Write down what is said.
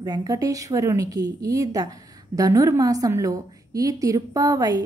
వెంకటేశ్వరునికి ఈ ధనుర్మాసంలో ఈ తిరుప్పావై